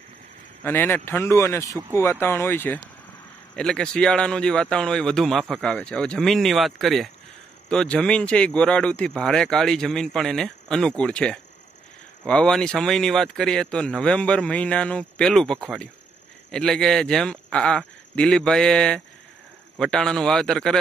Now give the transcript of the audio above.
અને એને ઠંડુ અને સૂકું વાતાવરણ હોય છે, એટલે કે શિયાળાનું જે વાતાવરણ હોય એ વધુ માફક આવે છે. હવે જમીનની વાત કરીએ તો જમીન છે એ ગોરાડુથી ભારે કાળી જમીન પણ એને અનુકૂળ છે. વાવવાની સમયની વાત કરીએ તો નવેમ્બર મહિનાનું પહેલું પખવાડિયું, એટલે કે જેમ આ દિલીપભાઈએ વટાણાનું વાવેતર કરે.